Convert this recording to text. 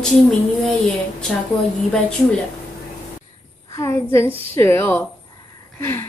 其名约也超过100句了。还真是哦。